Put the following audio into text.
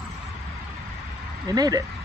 They made it.